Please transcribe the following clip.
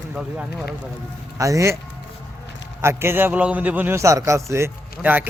आणि वरच बघायची. आणि अक्क्याच्या ब्लॉगमध्ये पण ह्यो सारखा असतोय. त्या.